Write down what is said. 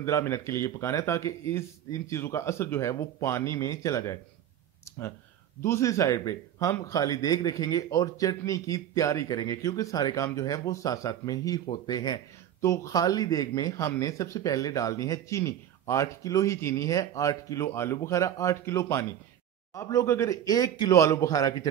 15 minute के लिए पकाना है ताकि इन चीज़ों का असर जो है वो पानी में चला जाए। दूसरी साइड पे हम खाली देग रखेंगे और चटनी की तैयारी करेंगे, क्योंकि सारे काम जो है वो साथ साथ में ही होते हैं। तो खाली देग में हमने सबसे पहले डालनी है चीनी। 8 किलो ही चीनी है, 8 किलो आलू बुखारा, 8 किलो पानी। आप लोग अगर 1 किलो आलू बुखारा की